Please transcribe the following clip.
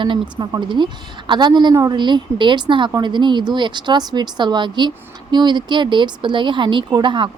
Mix ಮಾಡ್ಕೊಂಡಿದ್ದೀನಿ. ಅದಾದಮೇಲೆ ನೋಡ್ರಿ, ಇಲ್ಲಿ ಡೇಟ್ಸ್ನ ಹಾಕ್ಕೊಂಡಿದ್ದೀನಿ. ಇದು ಎಕ್ಸ್ಟ್ರಾ ಸ್ವೀಟ್ ಸಲುವಾಗಿ. ನೀವು ಇದಕ್ಕೆ ಡೇಟ್ಸ್ ಬದಲಾಗಿ ಹನಿ ಕೂಡ.